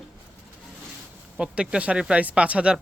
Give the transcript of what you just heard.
প্রত্যেকটা শাড়ির প্রাইস 5000।